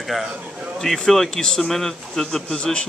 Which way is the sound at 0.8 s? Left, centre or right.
Centre.